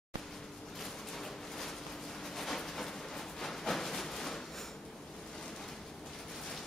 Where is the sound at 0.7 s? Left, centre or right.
Centre.